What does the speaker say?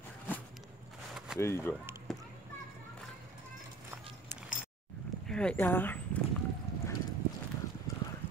There you go. All right, y'all.